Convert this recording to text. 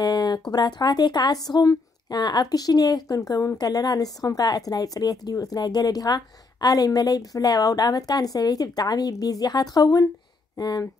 ክቡራት ኣሕዋተይ ከዓ ንስኹም ኣብ ክሽነ ክንከውን ከለና ንስኹም ከዓ እቲ ናይ ፅሬት ድዩ እቲ ናይ ገለ ዲኻ ኣለይ መለይ፣ ብፍላይ ኣብ ኣውደ ዓመት ከዓ ንሰበይቲ ብጣዕሚ busy ኢኻ ትኸውን።